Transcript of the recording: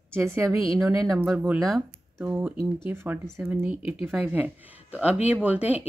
जैसे अभी इन्होंने नंबर बोला तो इनके 47 नहीं 85 है, तो अब ये बोलते हैं।